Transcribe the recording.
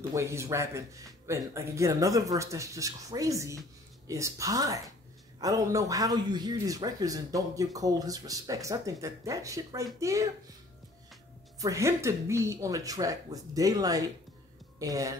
The way he's rapping. And like, again, another verse that's just crazy is Pie. I don't know how you hear these records and don't give Cole his respects. I think that that shit right there, for him to be on a track with Daylyt and